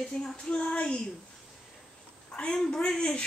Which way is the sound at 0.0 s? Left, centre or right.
Centre.